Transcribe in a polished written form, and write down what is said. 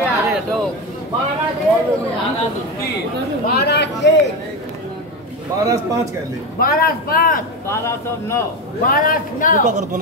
12 1 12 5 कह ले। 12 5 1209 12 9।